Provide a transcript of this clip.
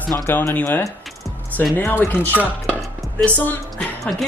It's not going anywhere. So now we can chuck this on again.